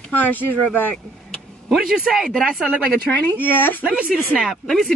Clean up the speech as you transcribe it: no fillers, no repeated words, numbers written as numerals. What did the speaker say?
Huh, she's right back. What did you say? Did I say I look like a tranny? Yes. Let me see the snap. Let me see.